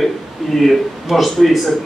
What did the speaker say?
и множество x это